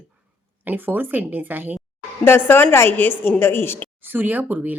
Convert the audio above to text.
आणि fourth sentence आहे, The sun rises in the east. सूर्य पूर्वेला.